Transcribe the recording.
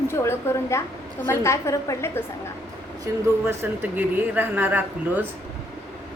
तुमची ओळख करून द्या, तुम्हाला काय फरक पडला तो सांगा. सिंधू वसंतगिरी, राहणार अकलूज.